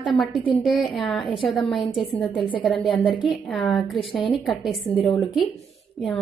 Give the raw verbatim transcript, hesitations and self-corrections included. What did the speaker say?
మట్టి తింటే యశోదమ్మ ఏం చేసిందో తెలిసే కదండి అందరికీ, కృష్ణయ్యని కట్టేస్తుంది రోలుకి.